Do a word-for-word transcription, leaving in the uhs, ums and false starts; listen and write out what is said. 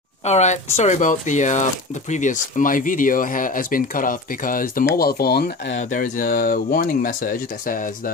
Alright, sorry about the uh, the previous, my video ha has been cut off because the mobile phone, uh, there is a warning message that says that.